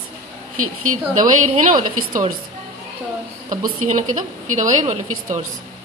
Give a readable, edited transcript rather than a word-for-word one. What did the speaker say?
في دوائر هنا ولا في stars؟ Stars. طب بصي هنا كده، في دوائر ولا في stars؟